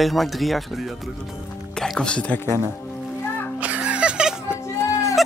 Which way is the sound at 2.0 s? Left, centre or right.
Centre.